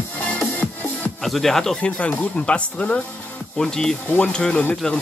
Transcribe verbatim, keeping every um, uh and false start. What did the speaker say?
Also der hat auf jeden Fall einen guten Bass drinne und die hohen Töne und mittleren